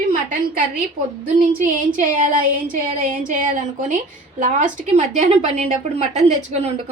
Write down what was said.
Mutton curry పొద్దున్నుంచి ఏం చేయాలా ఏం చేయాలా ఏం చేయాలనుకొని లాస్ట్కి మధ్యాహ్నం 12 అప్పుడు మటన్ తెచ్చుకొని వండుకున్నాం.